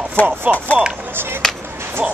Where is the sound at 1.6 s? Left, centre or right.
Right.